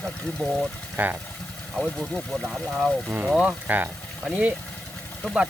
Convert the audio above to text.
ก็คือโบสถ์ ครับ เอาไว้บวชลูกบวชหลานเราเนาะ ครับ อันนี้สมบัติ